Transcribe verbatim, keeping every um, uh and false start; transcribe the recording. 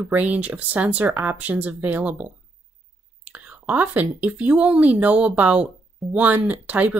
Range of sensor options available. Often, if you only know about one type